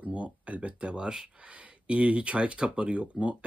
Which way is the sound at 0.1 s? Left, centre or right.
Right.